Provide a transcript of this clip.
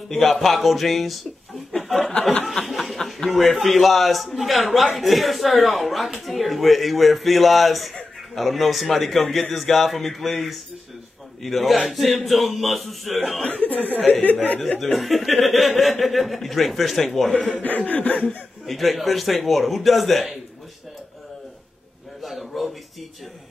He got Paco jeans. He wear Feli's. He got a Rocketeer shirt on. Rocketeer. He wear Feli's. I don't know. Somebody come get this guy for me, please. You got Jim Jones muscle shirt on. Hey man, this dude. He drink fish tank water. He drink fish tank water. Who does that? Hey, what's that? Like aerobics teacher.